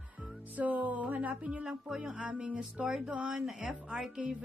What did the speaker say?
So, hanapin nyo lang po yung aming store doon, FRK.